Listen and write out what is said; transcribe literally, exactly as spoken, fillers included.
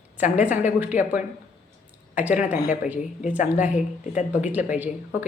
चांगल्या चांगल्या गोष्टी आपण आचरणात आणल्या पाहिजे. जे चांगलं आहे ते त्यात बघितलं पाहिजे. हो.